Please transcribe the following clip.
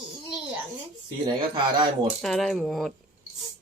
เหลือง สีไหนก็ทาได้หมด ทาได้หมด